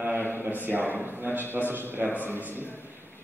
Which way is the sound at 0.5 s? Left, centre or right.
Right.